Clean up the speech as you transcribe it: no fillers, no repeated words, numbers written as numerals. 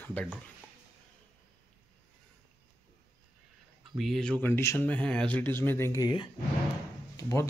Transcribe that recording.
Bedroom. अब ये जो कंडीशन में है as it is में देंगे ये तो बहुत।